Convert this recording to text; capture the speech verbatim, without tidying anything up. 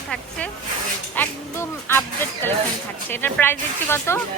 থাকছে, একদম update collection থাকছে। এটার প্রাইস দিচ্ছি কত?